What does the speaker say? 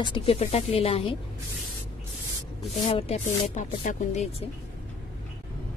Plastic paper टाकलेला आहे. आता ह्यावरती आपल्याला पापड टाकून द्यायचे.